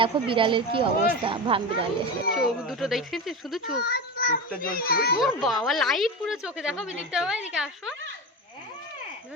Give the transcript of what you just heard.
দেখো বিড়ালের কি অবস্থা, ভাম বিড়ালের। চোখ দুটো দেখেছিস, শুধু চোখ। চোখটা জ্বলছে। ও বাবা, লাইট পুরো চোখে। দেখো বিদীপ্তা বাবা, এদিকে আসো।